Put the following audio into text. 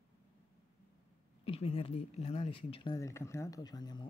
Il venerdì l'analisi giornata del campionato, cioè andiamo